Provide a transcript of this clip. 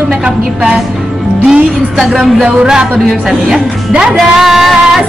Makeup kita di Instagram Zaura atau di website ya. Dadah!